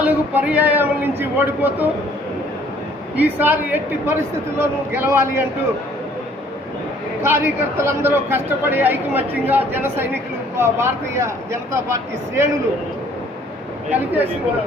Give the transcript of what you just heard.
4 పర్యాయముల నుంచి ఓడిపోతూ ఈసారి ఎట్టి పరిస్థితుల్లోనూ గెలవాలి అంటూ కార్యకర్తలందరూ కష్టపడి ఐకమత్యంగా జన సైనికులు, భారతీయ జనతా పార్టీ శ్రేణులు కలిసేసి.